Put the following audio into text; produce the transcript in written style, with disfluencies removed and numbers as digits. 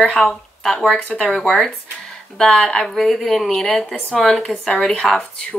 How that works with the rewards, but I really didn't need it, this one, because I already have two.